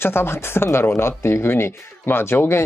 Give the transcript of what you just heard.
ちゃ溜まってたんだろうなっていうふうに、まあ上限。